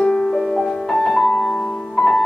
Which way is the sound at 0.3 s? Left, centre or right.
Centre.